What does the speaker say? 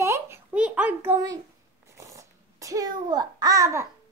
Today we are going to